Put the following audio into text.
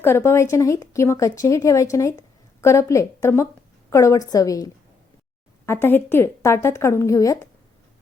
करपवायचे नाहीत किंवा कच्चेही ठेवायचे नाहीत. करपले तर मग कडवट चव येईल. आता हे तीळ ताटात काढून घेऊयात.